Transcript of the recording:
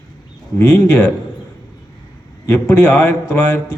நீங்கள் எப்படி 1900.